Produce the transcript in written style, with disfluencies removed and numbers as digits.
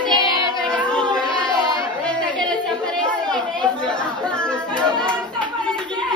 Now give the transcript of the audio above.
Ele tá querendo se aparecer, né?